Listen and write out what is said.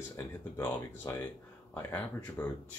And hit the bell because I average about